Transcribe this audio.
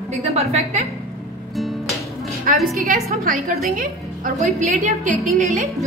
एकदम परफेक्ट है। अब इसकी गैस हम हाई कर देंगे और कोई प्लेट या केक टिन ले लें।